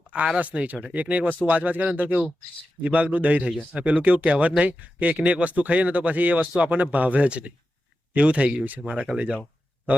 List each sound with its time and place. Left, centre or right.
0.3 s speech: right
3.5 s speech: centre
3.8 s speech: right